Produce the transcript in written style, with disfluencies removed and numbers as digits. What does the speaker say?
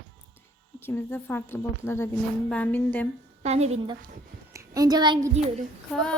İkimiz de farklı botlara binelim. Ben bindim. Ben de bindim. Önce ben gidiyorum.